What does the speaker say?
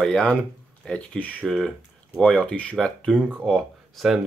Alján egy kis vajat is vettünk a.